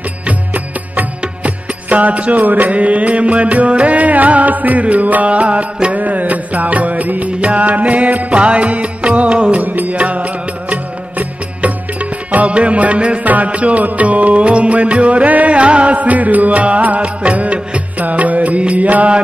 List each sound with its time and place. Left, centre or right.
1.2 s music: right